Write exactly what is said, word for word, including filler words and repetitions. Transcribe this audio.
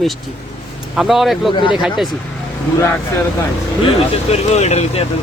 মিষ্টি। আমরা অনেক লোক মিলে খাইতেছি।